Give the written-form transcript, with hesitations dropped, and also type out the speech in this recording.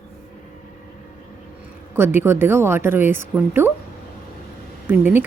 కొద్ది కొద్దిగా వాటర్ వేసుకుంటూ పిండిని